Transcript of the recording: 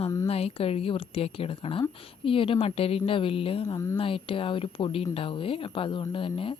നന്നായി കഴുകി വൃത്തിയാക്കി എടുക്കണം. ഈ ഒരു മട്ടരിന്റെ അവിലിൽ നന്നായിട്ട് ആ ഒരു പൊടി ഉണ്ടാവുകയെ. അപ്പോൾ അതുകൊണ്ട് തന്നെ.